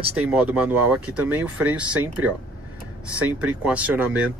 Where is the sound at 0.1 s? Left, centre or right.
Centre.